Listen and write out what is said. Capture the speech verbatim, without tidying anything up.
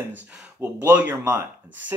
Will blow your mind. And